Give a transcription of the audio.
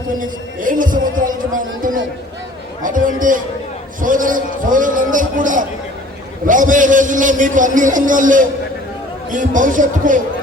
కొన్ని ఏళ్ల సంవత్సరాల నుంచి మనం ఉంటున్నాం. అటువంటి సోదరులందరూ కూడా రాబోయే రోజుల్లో మీకు అన్ని రంగాల్లో మీ భవిష్యత్తుకు.